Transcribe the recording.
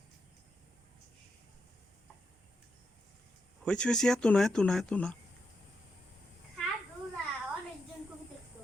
হয়েছে হয়েছে, এত না, এত না, এত না। অনেকজন কবিতা।